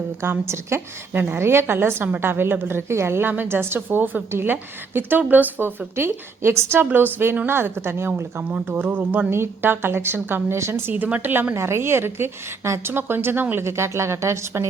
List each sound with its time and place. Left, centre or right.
0.2 s a woman's voice: right
1.1 s a woman's voice: right
3.2 s a woman's voice: right
6.9 s a woman's voice: right
8.4 s speech: right
9.3 s a woman's voice: right
10.9 s speech: right
11.5 s a woman's voice: right
12.6 s speech: right
12.9 s a woman's voice: right
13.7 s speech: right